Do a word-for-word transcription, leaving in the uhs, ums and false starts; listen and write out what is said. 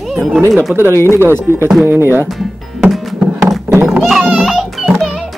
Yang kuning dapetnya dari ini guys, Pikachu yang ini ya. Oke.